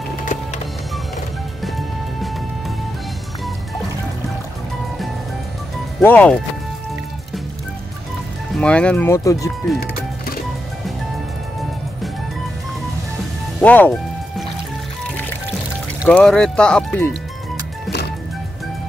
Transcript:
Wow, mainan MotoGP. Wow, kereta api.